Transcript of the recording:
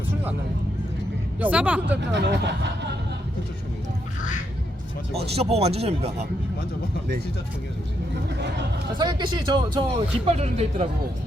소리가 안 나네. 야, 쏴봐. 오른손잡이잖아 너. 진짜 총이야. 직접 보고 만지셔야 됩니다. 만져봐. 네. 진짜 총이야 저거. 자, 성혁 씨, 저 깃발 조준돼 있더라고.